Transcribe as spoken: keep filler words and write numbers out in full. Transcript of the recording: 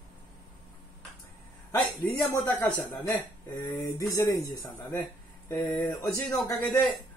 はい、リニアモーターカー社だね。えー、ディーゼルエンジンさんだね。えー、おじいのおかげで、